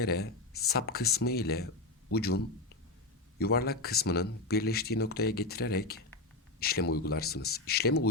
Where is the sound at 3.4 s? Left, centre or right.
Left.